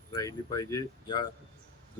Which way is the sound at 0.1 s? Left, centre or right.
Centre.